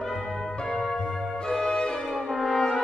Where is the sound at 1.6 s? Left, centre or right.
Centre.